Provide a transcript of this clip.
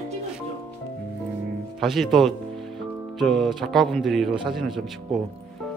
찍었죠. 다시 또 저 작가분들이 사진을 좀 찍고.